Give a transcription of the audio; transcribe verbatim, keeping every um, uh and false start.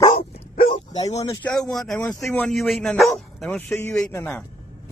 They want to show one. They want to see one you eating it now. They want to see you eating it now.